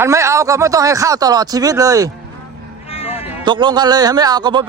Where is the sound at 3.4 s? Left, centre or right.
Centre.